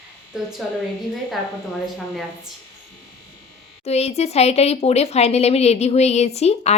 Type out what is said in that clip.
তো চলো রেডি হয়ে তারপর তোমাদের সামনে আসছি। তো এই যে শাড়ি টাড়ি পরে ফাইনালি আমি রেডি হয়ে গেছি। আর